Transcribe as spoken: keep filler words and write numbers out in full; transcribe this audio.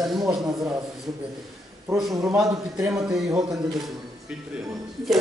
Не можна зразу зробити. Прошу громаду підтримати його кандидатуру. Підтримати.